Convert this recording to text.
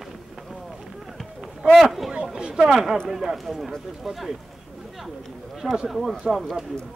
О, штанга, бляха, муха, ты смотри. Сейчас он сам забьет.